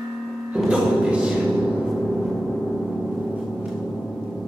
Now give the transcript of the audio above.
Тупӗҫ.